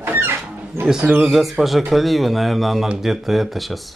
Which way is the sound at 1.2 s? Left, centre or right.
Centre.